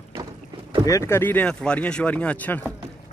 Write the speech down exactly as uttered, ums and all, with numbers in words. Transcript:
Wait करी रहे हैं सवारियां शवारियां अच्छन।